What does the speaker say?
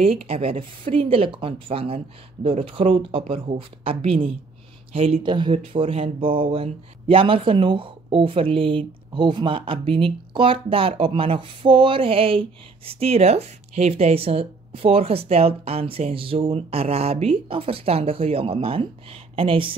En werden vriendelijk ontvangen door het groot opperhoofd Abini. Hij liet een hut voor hen bouwen. Jammer genoeg overleed hoofdman Abini kort daarop, maar nog voor hij stierf, heeft hij ze voorgesteld aan zijn zoon Arabi, een verstandige jongeman. En hij